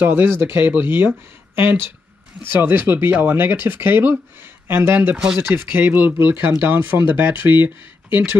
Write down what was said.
So this is the cable here, and so this will be our negative cable, and then the positive cable will come down from the battery into